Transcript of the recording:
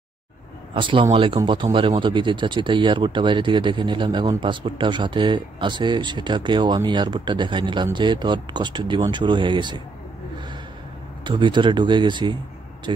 আসসালামু আলাইকুম। প্রথমবারের মতো বিদেশ যাচ্ছি, তাই এয়ারপোর্টটা বাইরে থেকে দেখে নিলাম। এখন পাসপোর্টটাও সাথে আছে, সেটাকেও আমি এয়ারপোর্টটা দেখাই নিলাম যে তোর কষ্টের জীবন শুরু হয়ে গেছে। তো ভিতরে ঢুকে গেছি।